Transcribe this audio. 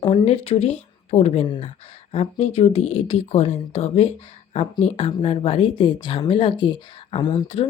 অন্যের চুড়ি পরবেন না। আপনি যদি এটি করেন তবে আপনি আপনার বাড়িতে ঝামেলাকে আমন্ত্রণ।